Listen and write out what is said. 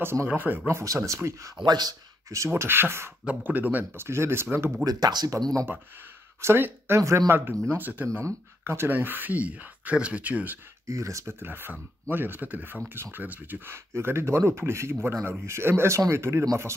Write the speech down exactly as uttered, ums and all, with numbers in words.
Pas seulement grand frère, grand frère aussi en esprit, en wise. Je suis votre chef dans beaucoup de domaines parce que j'ai l'expérience que beaucoup de taxis parmi vous n'ont pas. Vous savez, un vrai mâle dominant, c'est un homme, quand il a une fille très respectueuse, il respecte la femme. Moi, je respecte les femmes qui sont très respectueuses. Regardez, demandez à toutes les filles qui me voient dans la rue. Elles sont étonnées de ma façon.